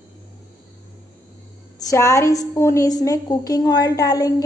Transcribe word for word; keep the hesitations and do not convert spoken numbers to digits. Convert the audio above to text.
चार स्पून इसमें cooking oil डालेंगे।